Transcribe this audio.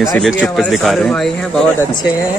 इसीलिए चुप्पे से दिखा रहे हैं। भाई हैं, बहुत अच्छे हैं।